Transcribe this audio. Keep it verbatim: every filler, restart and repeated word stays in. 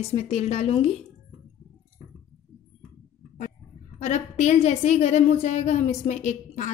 इसमें तेल डालूंगी और अब तेल जैसे ही गर्म हो जाएगा हम इसमें एक।